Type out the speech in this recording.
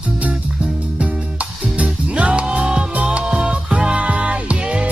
No more crying.